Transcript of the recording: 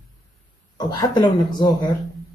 أو حتى لو إنك ظاهر.